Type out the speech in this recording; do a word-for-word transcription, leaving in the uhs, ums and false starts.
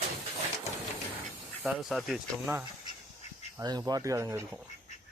கதவு சாத்தி வச்சிட்டோம்னா அதுங்க பாட்டுக்கு அதுங்க இருக்கும்.